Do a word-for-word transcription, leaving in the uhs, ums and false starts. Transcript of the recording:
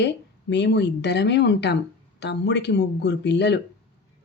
మేము ఇద్దరమే ఉంటాం. తమ్ముడికి ముగ్గురు పిల్లలు.